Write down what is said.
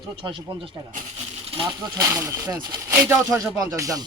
650 টাকা, মাত্র 650 ফ্রেন্ডস। এইটাও 650 যান।